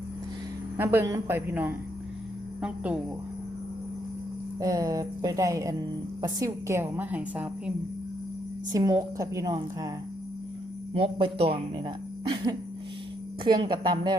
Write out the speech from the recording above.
มาเบิ่งนำข่อยพี่น้อง น้องตู่ไปได้อันปลาซิวแก้วมาให้สาวพิมพ์ สิหมกค่ะพี่น้องค่ะ หมกใบตองนี่ล่ะ เครื่องก็ตำแล้ว